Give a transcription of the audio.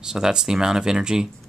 So that's the amount of energy.